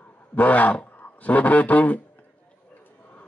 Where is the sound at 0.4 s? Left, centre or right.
Left.